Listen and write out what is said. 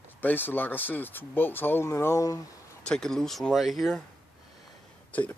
Basically, like I said, it's two bolts holding it on. Take it loose from right here. Take the